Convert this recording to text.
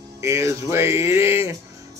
Is waiting.